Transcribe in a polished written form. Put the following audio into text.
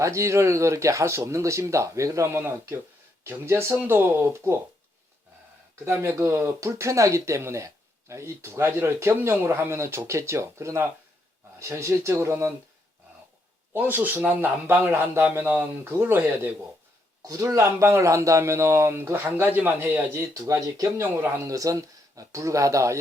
가지를 그렇게 할 수 없는 것입니다. 왜 그러면은 경제성도 없고 그 다음에 그 불편하기 때문에 이 두 가지를 겸용으로 하면은 좋겠죠. 그러나 현실적으로는 온수순환 난방을 한다면은 그걸로 해야 되고 구들 난방을 한다면은 그 한 가지만 해야지 두 가지 겸용으로 하는 것은 불가하다.